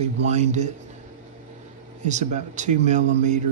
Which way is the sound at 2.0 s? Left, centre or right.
Right.